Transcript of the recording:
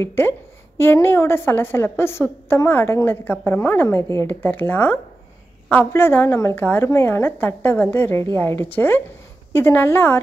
விட்டு எண்ணெயோட சலசலப்பு சுத்தமாக அடங்கினதுக்கப்புறமா நம்ம இதை எடுத்துடலாம். அவ்வளோதான், நம்மளுக்கு அருமையான தட்டை வந்து ரெடி ஆயிடுச்சு. இது நல்லா.